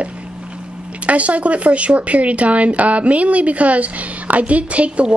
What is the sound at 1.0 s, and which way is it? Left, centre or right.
A woman's voice, right.